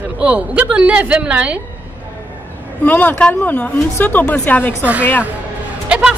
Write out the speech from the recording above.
Oh, ou gentan nève m la wi. Manman, kalme w non. M swete w panse avèk sa w fè a. E pa.